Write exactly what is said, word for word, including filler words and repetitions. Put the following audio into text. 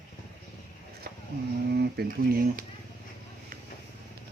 อืมเป็นผู้หญิง